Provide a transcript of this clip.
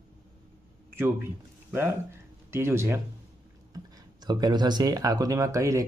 ક્યુપી, બરાબર. ત્રીજું છે, તો પહેલું થશે, આકૃતિમાં કઈ રેખા